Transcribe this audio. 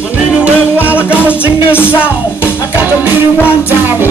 My name is Will Waller, gonna sing this song. I got to meet him one time.